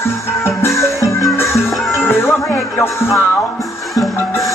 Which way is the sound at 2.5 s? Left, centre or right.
Left.